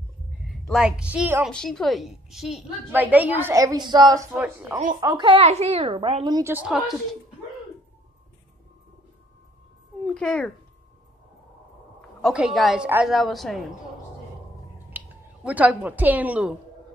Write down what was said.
Like, she they use every sauce for. Oh, okay, I see her, bro. Let me just talk to the. I don't care. Okay, guys, as I was saying, we're talking about Tan Lou.